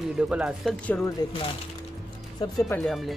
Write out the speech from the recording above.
Video को last तक जरूर देखना। सबसे पहले हम लेंगे।